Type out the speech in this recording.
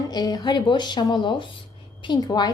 Haribo Chamallows Pink White.